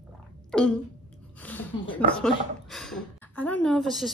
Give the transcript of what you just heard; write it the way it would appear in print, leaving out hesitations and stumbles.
I don't know if it's just